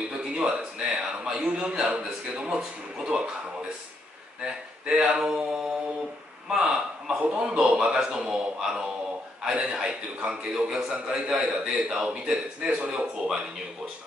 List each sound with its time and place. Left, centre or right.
0.3 s a man's voice: centre
4.4 s a man's voice: centre
6.5 s a sound: centre
7.2 s a man's voice: centre